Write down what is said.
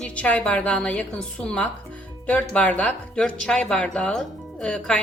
Bir çay bardağına yakın sumak, 4 bardak, 4 çay bardağı.